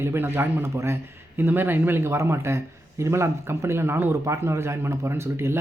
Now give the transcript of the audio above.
போய் நான் ஜாயின் பண்ண போகிறேன், இந்த மாதிரி நான் இனிமேல் இங்கே வரமாட்டேன், இனிமேல் அந்த கம்பெனியில் நானும் ஒரு பார்ட்னராக ஜாயின் பண்ண போகிறேன்னு சொல்லிட்டு எல்லா.